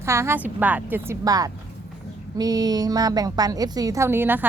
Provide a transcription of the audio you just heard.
คา50 บาท 70 บาท มีมาแบ่งปัน FC เท่านี้นะคะ